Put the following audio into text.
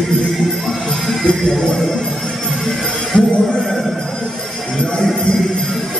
Big Power. Blue corner, right kick.